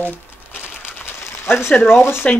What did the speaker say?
Like I said, they're all the same.